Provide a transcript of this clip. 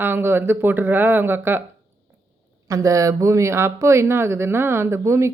அவங்க வந்து போட்டுடுறா அவங்க அக்கா அந்த பூமி. அப்போது என்ன ஆகுதுன்னா, அந்த பூமி.